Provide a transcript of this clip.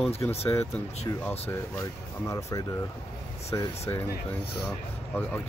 One's gonna say it, then shoot, I'll say it. Like, I'm not afraid to say anything. So I'll